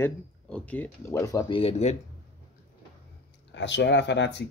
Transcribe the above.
Rèd, ok, nou pral frape rèd rèd. Aswè a la fanatik.